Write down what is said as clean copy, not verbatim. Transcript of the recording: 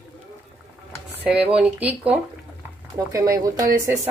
Se ve bonitico. Lo que me gusta de ese